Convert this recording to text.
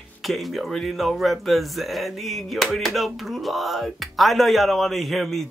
Game, you already know representing. You already know Blue Lock. I know y'all don't want to hear me